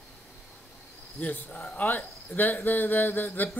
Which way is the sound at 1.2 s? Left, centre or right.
Left.